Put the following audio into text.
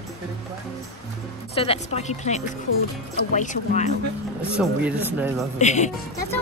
So that spiky plant was called a wait a while. That's the weirdest name I've ever heard. That's a